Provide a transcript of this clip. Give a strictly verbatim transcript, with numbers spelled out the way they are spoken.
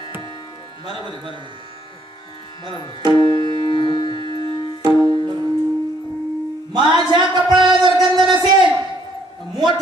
बरोबर आहे, बरोबर आहे. बरोबर. माझ्या कपाळाला जर गंध नसेल, मोठ्या.